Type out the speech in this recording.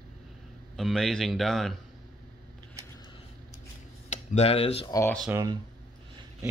Amazing dime. That is awesome.